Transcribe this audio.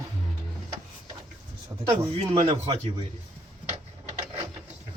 Так він в мене в хаті виріс.